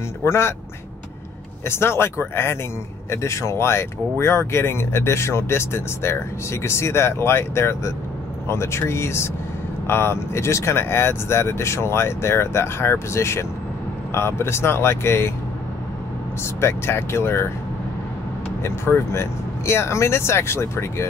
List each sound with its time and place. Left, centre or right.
0.2 s speech: left
1.7 s speech: left
16.6 s speech: left
18.6 s speech: left